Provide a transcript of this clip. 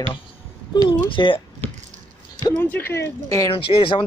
Tu? Sì. Non ci credo. E non ci siamo.